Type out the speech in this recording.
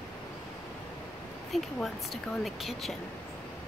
I think it wants to go in the kitchen.